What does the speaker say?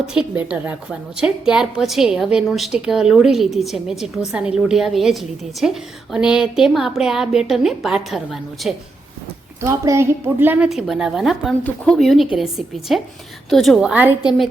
Thick better રાખવાનું છે. ત્યાર પછી હવે નોનસ્ટિક લોઢી લીધી છે મેં, જે ઢોસાની લોઢી આવે એ જ લીધી છે અને તેમાં આપણે આ બેટરને પાથરવાનું છે. તો આપણે અહીં પુડલા નથી બનાવવાના, પરંતુ ખૂબ યુનિક રેસીપી છે. તો જુઓ, આ રીતે મેં